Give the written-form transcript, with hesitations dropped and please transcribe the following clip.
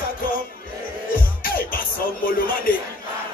Hey, Basomolomade.